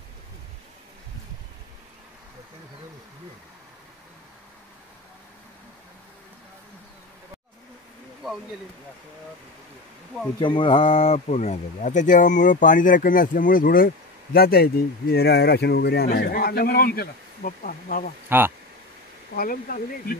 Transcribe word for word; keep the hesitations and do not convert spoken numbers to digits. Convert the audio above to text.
वाहून गेले. त्याच्यामुळे हा पूर्ण झाला. आता त्यामुळं पाणी जरा कमी असल्यामुळे थोडं जाता येते हे रा- राशन वगैरे आणायला. बाप्पा बाबा. हा. पालम चांगले.